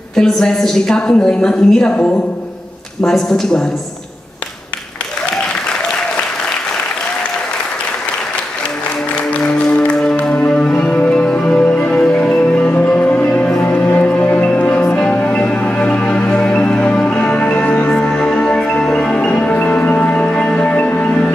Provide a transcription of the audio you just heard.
Pelos versos de Capinaima e Mirabeau, Mares Potiguares.